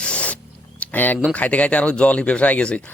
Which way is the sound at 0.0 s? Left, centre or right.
Centre.